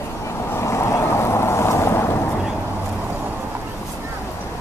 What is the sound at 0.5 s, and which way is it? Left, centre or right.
Boat, left.